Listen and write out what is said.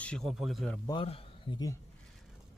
Chexol polikleri bar. Minekey.